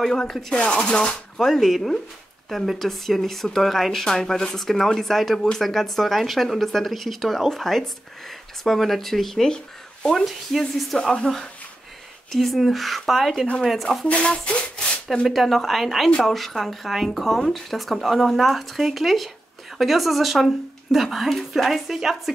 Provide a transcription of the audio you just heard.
Johann kriegt hier ja auch noch Rollläden, damit es hier nicht so doll reinscheint, weil das ist genau die Seite, wo es dann ganz doll reinscheint und es dann richtig doll aufheizt. Das wollen wir natürlich nicht. Und hier siehst du auch noch diesen Spalt, den haben wir jetzt offen gelassen, damit da noch ein Einbauschrank reinkommt. Das kommt auch noch nachträglich. Und Justus ist schon dabei, fleißig abzukleben.